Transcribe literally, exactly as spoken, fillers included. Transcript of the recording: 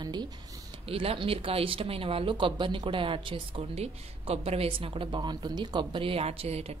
అండి. ఇలా మీరు ఇష్టమైన వాళ్ళు కొబ్బరిని కూడా యాడ్ చేసుకోండి. కొబ్బరి వేసినా కూడా బాగుంటుంది. కొబ్బరి యాడ్ చేసేటట్టు.